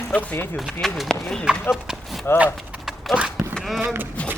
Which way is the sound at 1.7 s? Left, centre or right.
Centre.